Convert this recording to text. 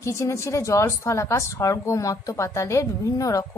কি চিনেছিলে? জল, স্থল, আকাশ, স্বর্গ, মর্ত্য, পাতালের বিভিন্ন রকম।